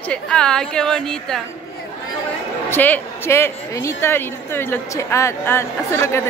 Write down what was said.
Che, ay, qué bonita. Che, che, venita, venita, che, ah, acércate.